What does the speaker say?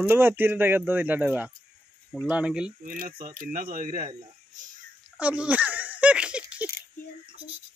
മുള്ളു പറ്റിയിട്ടുണ്ടെങ്കിൽ എന്താ തിന്നണ്ടാവുക? മുള്ളാണെങ്കിൽ പിന്നെ തിന്നാൻ സൗകര്യമല്ല.